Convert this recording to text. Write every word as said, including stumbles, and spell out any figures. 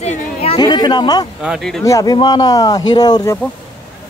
టీడీపీనమ్మా? నీ అభిమాన హీరో ఎవరు చెప్పు?